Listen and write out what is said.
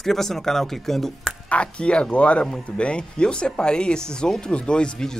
Inscreva-se no canal clicando aqui agora, muito bem. E eu separei esses outros dois vídeos.